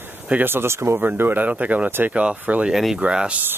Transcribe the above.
I guess I'll just come over and do it. I don't think I'm gonna take off really any grass.